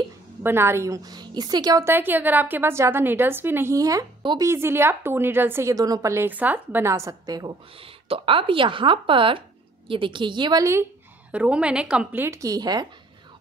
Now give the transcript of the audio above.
बना रही हूँ। इससे क्या होता है कि अगर आपके पास ज़्यादा नीडल्स भी नहीं है तो भी इजीली आप 2 नीडल से ये दोनों पल्ले एक साथ बना सकते हो। तो अब यहाँ पर ये देखिए, ये वाली रो मैंने कंप्लीट की है।